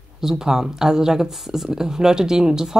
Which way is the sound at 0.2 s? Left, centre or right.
Centre.